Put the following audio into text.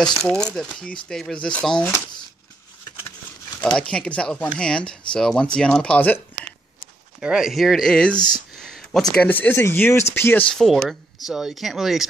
PS4, the piece de resistance. I can't get this out with one hand, so once again, I'm going to pause it. Alright, here it is. Once again, this is a used PS4, so you can't really expect